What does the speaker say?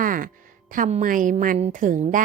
ทำไมมันถึงได้